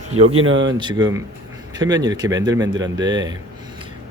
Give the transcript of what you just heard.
여기는 지금 표면이 이렇게 맨들맨들한데.